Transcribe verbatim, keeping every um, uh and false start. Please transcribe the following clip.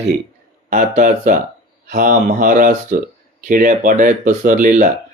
आहे. आताचा हा महाराष्ट्र खेड्यापाड्यात पसरलेला.